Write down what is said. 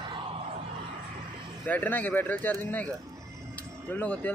Battery नाही का? Battery charging नाही का? तेल नको तेल.